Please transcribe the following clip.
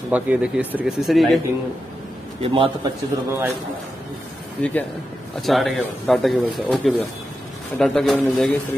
बाकी ये देखिए इस तरीके से सर ये मात्र 25 रुपये। ये क्या? अच्छा, डाटा केबल से। ओके भैया, डाटा केबल मिल जाएगी इस तरीके।